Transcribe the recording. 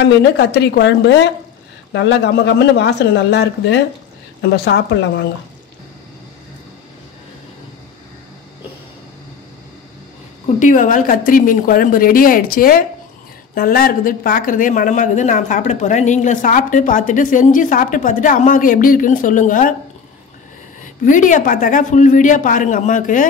மீன் கத்திரி குழம்பு நல்லா கம கமன்னு வாசனை நல்லா இருக்குது. நம்ம சாப்பிட்லாம் வாங்க. குட்டி வவால் கத்திரி மீன் குழம்பு ரெடி ஆயிடுச்சு. நல்லா இருக்குது, பார்க்குறதே மனமாகுது. நான் சாப்பிட போகிறேன். நீங்களும் சாப்பிட்டு பார்த்துட்டு, செஞ்சு சாப்பிட்டு பார்த்துட்டு அம்மாவுக்கு எப்படி இருக்குன்னு சொல்லுங்கள். வீடியோ பார்த்தாக்கா ஃபுல் வீடியோ பாருங்கள் அம்மாவுக்கு.